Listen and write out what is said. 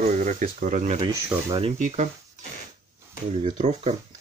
Европейского размера еще одна олимпийка или ветровка.